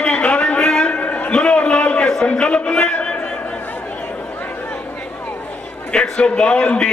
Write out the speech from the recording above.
की गारंटी मनोहर लाल के संकल्प ने 152 डी।